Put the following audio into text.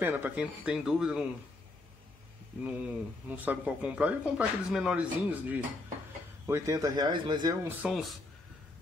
Pena, para quem tem dúvida, não sabe qual comprar. Eu ia comprar aqueles menorzinhos de R$ 80, mas são uns.